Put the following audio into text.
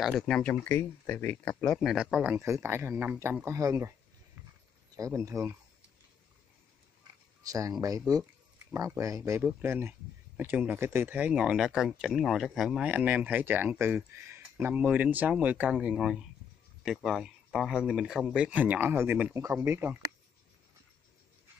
Chở được 500 kg, tại vì cặp lớp này đã có lần thử tải là 500 có hơn rồi. Chở bình thường. Sàn bể bước, bảo vệ bể bước lên này. Nói chung là cái tư thế ngồi đã cân chỉnh, ngồi rất thoải mái. Anh em thể trạng từ 50 đến 60 cân thì ngồi tuyệt vời. To hơn thì mình không biết, mà nhỏ hơn thì mình cũng không biết đâu.